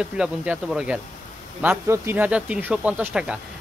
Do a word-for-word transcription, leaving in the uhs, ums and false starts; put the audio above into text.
তুলা পর্যন্ত এত বড় ঘের, মাত্র তিন হাজার তিনশো পঞ্চাশ টাকা।